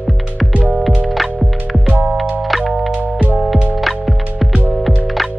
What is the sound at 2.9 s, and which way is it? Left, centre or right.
Music, right.